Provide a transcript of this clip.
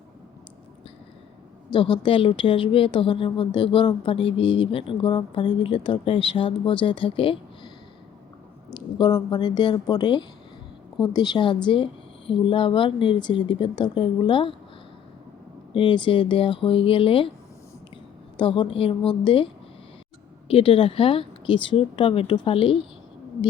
যখন তেল উঠে আসবে তখন এর মধ্যে গরম পানি দিয়ে দিবেন। গরম পানি দিলে তরকারির স্বাদ বজায় থাকে। গরম পানি দেওয়ার পরে খুন্তির সাহায্যে এগুলো আবার নেড়ে চেড়ে দিবেন। তরকারিগুলো নেড়ে চেড়ে দেওয়া হয়ে গেলে তখন এর মধ্যে কেটে রাখা কিছু টমেটো ফালি।